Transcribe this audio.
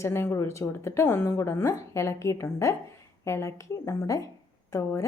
വെളിച്ചെണ്ണയും കൂടെ ഒഴിച്ച് കൊടുത്തിട്ട് ഒന്നും കൂടെ ഒന്ന് ഇളക്കിയിട്ടുണ്ട്. ഇളക്കി നമ്മുടെ തോരൻ.